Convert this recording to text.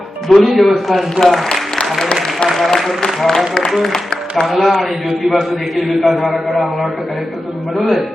दोन्ही देवस्थानचा आपण एक विकास आराखडा करतोय चांगला आणि ज्योतिबाचा देखील विकास आराखडा मला वाटतं कलेक्टर तुम्ही बनवलाय.